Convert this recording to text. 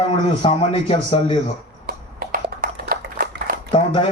ಮಾಡಿದ್ವು. ಸಾಮಾನ್ಯ ಕೆಲಸ ಅಲ್ಲಿ ಇದು. ತಾವು ದಯ.